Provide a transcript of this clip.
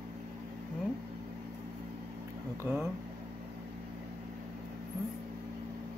응? 아가? 응?